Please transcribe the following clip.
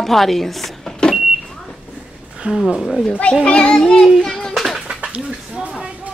Potties. Oh, royal family.